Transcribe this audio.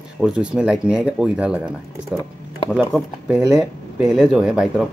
और जो इसमें लाइट नहीं आएगा वो इधर लगाना है इस तरफ। मतलब आपको पहले जो है बाई तरफ।